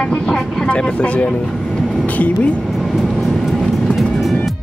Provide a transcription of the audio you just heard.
Tabitha's the only Kiwi.